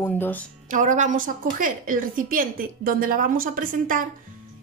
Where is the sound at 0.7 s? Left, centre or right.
Right.